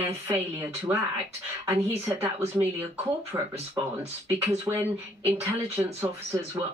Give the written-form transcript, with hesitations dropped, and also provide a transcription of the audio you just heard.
Failure to act. And he said that was merely a corporate response because when intelligence officers were